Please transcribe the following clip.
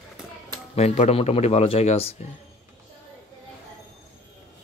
Main পার্টে মোটামুটি ভালো জায়গা আছে।